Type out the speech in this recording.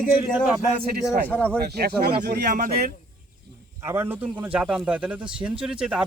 তো আপনারা স্যাটিসফাই। এখন যদি আমাদের আবার নতুন কোনো জাত আনতে হয় তাহলে তো সেঞ্চুরি চাইতে।